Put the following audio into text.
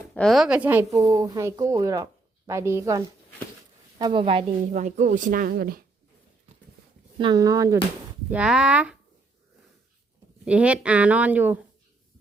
เออ ก็สิให้ปูให้กู้อยู่หรอก บายดีก่อน ถ้าบ่บายดีบ่ให้กู้สินั่งอยู่นี่ นั่งนอนอยู่นี่ อย่าเฮ็ด อานอนอยู่